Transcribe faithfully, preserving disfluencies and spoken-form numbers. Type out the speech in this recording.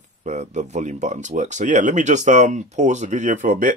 uh, the volume buttons work. So yeah, let me just um, pause the video for a bit.